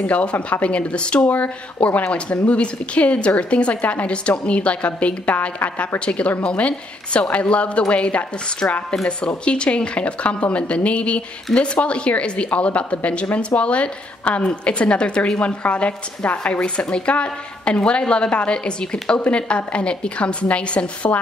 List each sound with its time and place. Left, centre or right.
0.1 s speech: left
1.2 s speech: left
2.0 s a woman's voice: left
9.0 s a woman's voice: left